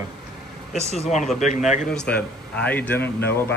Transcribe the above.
This is one of the big negatives that I didn't know about.